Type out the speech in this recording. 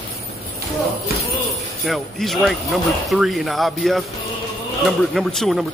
Now, he's ranked number 3 in the IBF, number 2 and number